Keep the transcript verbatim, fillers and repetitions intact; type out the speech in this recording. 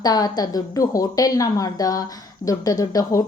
ಆತ ದೊಡ್ಡ ಹೋಟೆಲನ್ನ ಮಾಡ್ದ, ದೊಡ್ಡ ದೊಡ್ಡ.